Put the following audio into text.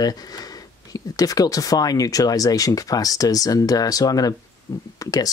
Difficult to find neutralisation capacitors, and so I'm going to get